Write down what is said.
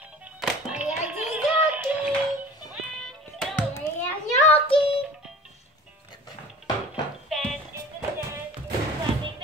Gnocchi. Gnocchi.